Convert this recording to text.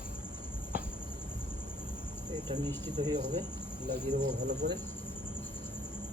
এটা মিষ্টি দই হবে, লাগিয়ে দেবো ভালো করে।